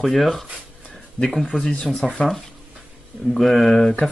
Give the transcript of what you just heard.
Destroyer, Décomposition sans fin,